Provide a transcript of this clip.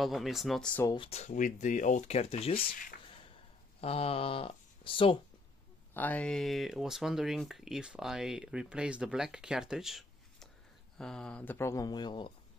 Problem is not solved with the old cartridges. So I was wondering if I replace the black cartridge, the problem will